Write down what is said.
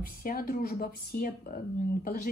Вся дружба, все положительные.